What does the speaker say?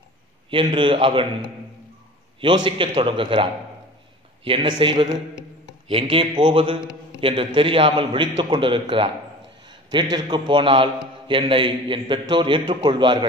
என்று அவன் யோசிக்கத் தொடங்குகிறான். என்ன செய்வது, எங்கே போவது என்று தெரியாமல் விழித்துக் கொண்டிருக்கிறான். வீட்டிற்கு போனால் என்னை என் பெற்றோர் ஏற்றுக்கொள்வார்கள்.